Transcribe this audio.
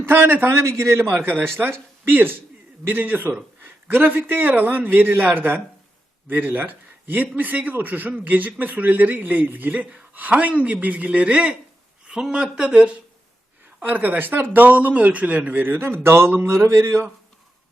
Tane tane bir girelim arkadaşlar. Birinci soru. Grafikte yer alan veriler 78 uçuşun gecikme süreleri ile ilgili hangi bilgileri sunmaktadır? Arkadaşlar, dağılım ölçülerini veriyor, değil mi? Dağılımları veriyor.